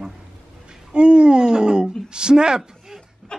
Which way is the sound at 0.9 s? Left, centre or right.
Right.